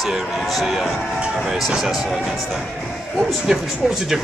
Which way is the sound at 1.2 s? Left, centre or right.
Centre.